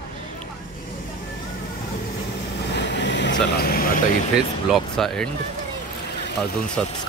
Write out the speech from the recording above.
चला आता इथेच ब्लॉगचा एंड. अजून सबस्क्राईब.